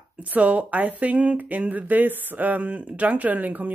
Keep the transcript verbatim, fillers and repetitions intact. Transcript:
So I think in this um, junk journaling community,